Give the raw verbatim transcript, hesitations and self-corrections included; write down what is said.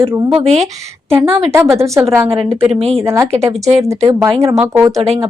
ரொம்பவே தென்னாவிட்டா பதில் சொல்றாங்க ரெண்டு பேருமே. இதெல்லாம் கேட்ட விஜய் இருந்துட்டு பயங்கரமா கோவத்தோட இங்க.